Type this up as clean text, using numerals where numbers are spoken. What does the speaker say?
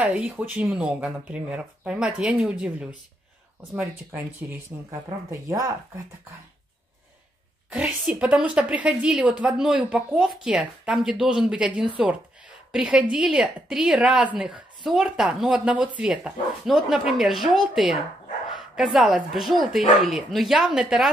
Их очень много, например. Понимаете, я не удивлюсь. Вот смотрите, какая интересненькая, правда, яркая такая. Красиво. Потому что приходили вот в одной упаковке, там, где должен быть один сорт, приходили три разных сорта, но одного цвета. Ну вот, например, желтые, казалось бы, желтые лилии, но явно это